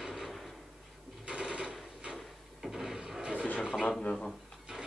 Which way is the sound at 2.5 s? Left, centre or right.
Centre.